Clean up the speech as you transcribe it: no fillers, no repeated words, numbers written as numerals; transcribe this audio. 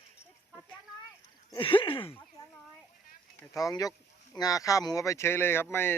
ขอเสียงหน่อย ขอเสียงหน่อย ไอ้ทองยกงาข้ามหัวไปเฉยเลยครับ ไม่